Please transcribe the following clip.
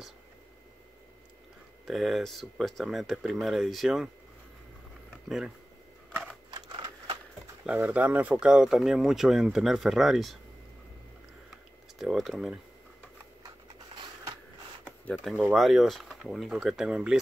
Este es supuestamente primera edición. Miren. La verdad me he enfocado también mucho en tener Ferraris. Este otro, miren. Ya tengo varios. Lo único que tengo en blister.